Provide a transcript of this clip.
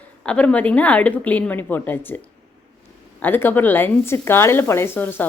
அப்புறம் பார்த்திங்கன்னா அடுப்பு க்ளீன் பண்ணி போட்டாச்சு. அதுக்கப்புறம் லஞ்சு காலையில் பழைய சோறு.